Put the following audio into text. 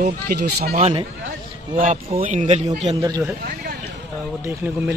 के जो सामान है वो आपको इन गलियों के अंदर जो है वो देखने को मिले।